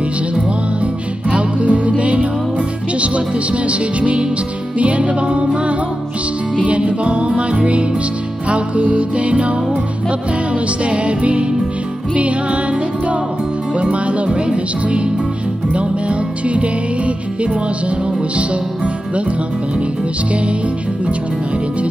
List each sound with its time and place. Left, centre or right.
1.3 s music: right
6.9 s music: right
13.7 s music: right